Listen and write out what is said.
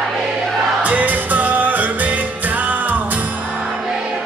Yeah, Barbie doll.